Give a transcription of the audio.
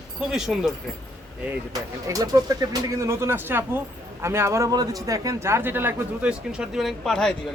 খুবই সুন্দর প্রিন্ট। এই যে দেখেন, এগুলো প্রত্যেকটা প্রিন্ট কিন্তু নতুন আসছে আপু। আমি আবারও বলে দিচ্ছি, দেখেন যার যেটা লাগবে দ্রুত স্ক্রিনশট দিবেন, পাঠায় দিবেন।